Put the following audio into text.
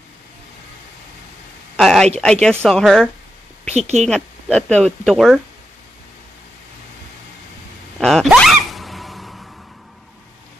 I just saw her peeking at the door.